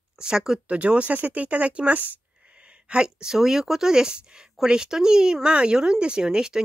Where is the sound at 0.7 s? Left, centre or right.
Right.